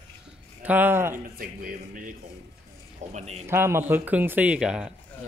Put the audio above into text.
ถ้า นี่มันเซกเวมันไม่ใช่ของมันเอง ถ้ามาพึกษ์ครึ่งซีกอะฮะ